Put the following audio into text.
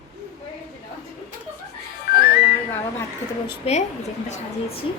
আমার বাবা ভাত খেতে বসবে, এই যেখানটা সাজিয়েছি।